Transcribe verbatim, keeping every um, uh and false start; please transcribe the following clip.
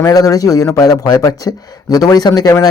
Camera ধরেছি, ওই জন্য পায়রা ভয় পাচ্ছে। যতবারই সামনে ক্যামেরা।